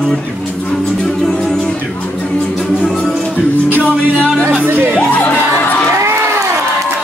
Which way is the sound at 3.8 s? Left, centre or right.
Right.